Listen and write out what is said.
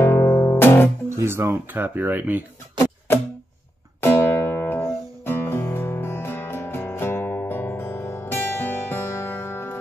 Please don't copyright me.